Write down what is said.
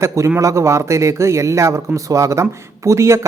കുരുമുളക് വാർത്തയിലേക്ക് എല്ലാവർക്കും സ്വാഗതം. പുതിയ